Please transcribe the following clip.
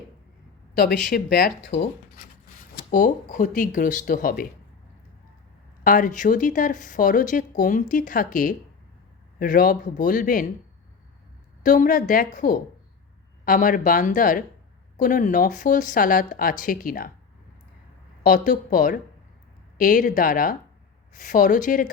তবে সে ব্যর্থ ও ক্ষতিগ্রস্ত হবে। আর যদি তার ফরজে কমতি থাকে, রব বলবেন, তোমরা দেখো আমার বান্দার কোনো নফল সালাত আছে কিনা। অতঃপর এর দ্বারা ফরজের।